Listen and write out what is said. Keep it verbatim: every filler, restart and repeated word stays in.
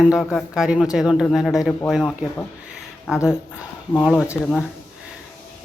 എന്തൊക്കെ കാര്യങ്ങൾ ചെയ്തുകൊണ്ടിരുന്നതിനിടയിൽ പോയി നോക്കിയപ്പോൾ അത് മോൾ വച്ചിരുന്ന.